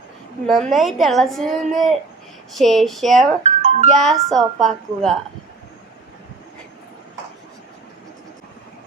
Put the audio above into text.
നന്നായി തിളച്ചതിന് ശേഷം ഗ്യാസ് ഓഫാക്കുക.